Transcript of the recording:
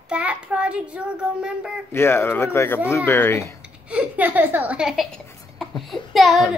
Fat Project Zorgo member? Yeah, it looked like a blueberry. That was hilarious. That